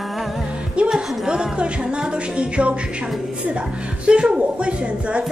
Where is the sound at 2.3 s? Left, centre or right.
Right.